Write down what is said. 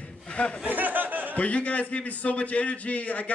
But you guys gave me so much energy. I got.